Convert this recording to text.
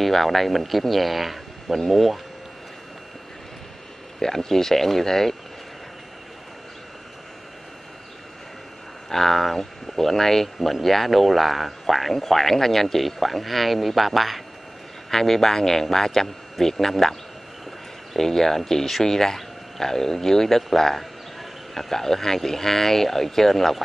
Vào đây mình kiếm nhà, mình mua. Thì anh chia sẻ như thế. Bữa nay mệnh giá đô là khoảng thôi nha anh chị, khoảng 23.300 Việt Nam đồng. Thì giờ anh chị suy ra ở dưới đất là cỡ 2,2 tỷ, ở trên là khoảng.